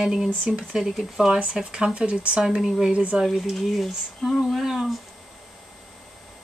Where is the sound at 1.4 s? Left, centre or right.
Centre.